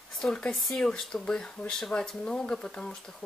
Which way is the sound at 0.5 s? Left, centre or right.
Centre.